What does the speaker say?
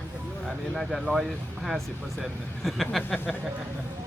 อันนี้น่าจะ150%